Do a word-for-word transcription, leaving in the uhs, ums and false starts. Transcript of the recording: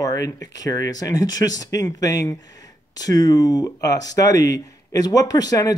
or a curious and interesting thing to uh, study is what percentage.